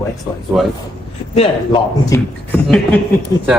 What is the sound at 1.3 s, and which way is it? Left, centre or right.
Speech, centre.